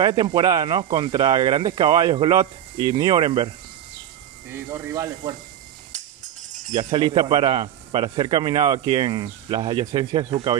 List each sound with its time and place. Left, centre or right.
0.0 s speech: centre
4.5 s speech: centre
6.7 s speech: centre